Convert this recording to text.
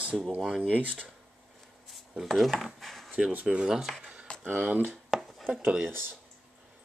Super wine yeast. That'll do. Tablespoon of that. And pectolase.